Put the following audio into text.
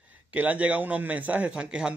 Que le han llegado unos mensajes, están quejando.